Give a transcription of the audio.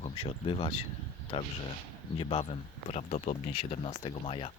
Mogą się odbywać, także niebawem, prawdopodobnie 17 maja.